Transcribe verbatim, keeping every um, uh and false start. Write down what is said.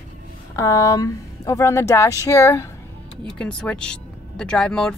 Um, over on the dash here, you can switch the drive mode.